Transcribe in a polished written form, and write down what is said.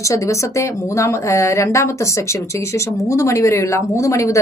ദിവസത്തെ രണ്ടാമത്തെ സെക്ഷൻ ഉച്ചയ്ക്ക് ശേഷം 3 മണി വരെയുള്ള 3 മണി മുതൽ.